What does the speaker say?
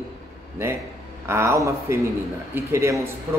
né, a alma feminina e queremos